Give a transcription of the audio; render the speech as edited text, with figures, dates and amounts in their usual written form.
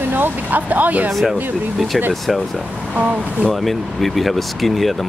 You know, after all you The cells, they check the cells. Oh, okay. No, I mean, we have a skin here. The